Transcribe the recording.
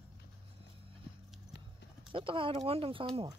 Så drejer du rundt om farmor.